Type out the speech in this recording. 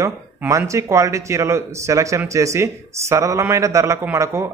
మంచి క్వాలిటీ చీరలు సెలెక్షన్ చేసి సరళమైన ధరలకు మనకు.